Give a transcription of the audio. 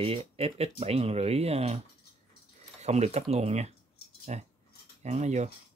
FX 7500 không được cấp nguồn nha. Đây, gắn nó vô.